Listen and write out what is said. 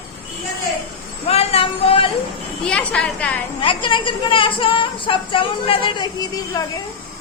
বল, নাম বল। দিয়া সরকার। একজন একজন করে আসো, সব চামুন্ডাদের দেখিয়ে দিই ব্লগে।